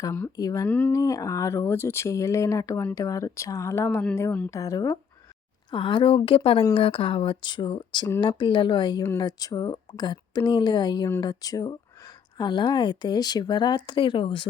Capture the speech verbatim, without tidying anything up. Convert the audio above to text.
ఇవన్నీ ఆ రోజు చేయలేనటువంటి వారు చాలామంది ఉంటారు. ఆరోగ్యపరంగా కావచ్చు, చిన్నపిల్లలు అయ్యుండొచ్చు, గర్భిణీలు అయ్యుండొచ్చు. అలా అయితే శివరాత్రి రోజు.